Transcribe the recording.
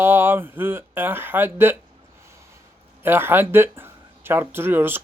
Ehad. Ehad çarptırıyoruz.